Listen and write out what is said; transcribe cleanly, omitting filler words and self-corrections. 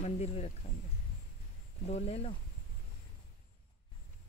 मंदिर में रखा, दो ले लो।